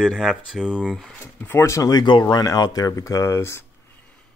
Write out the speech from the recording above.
Did have to, unfortunately, go run out there because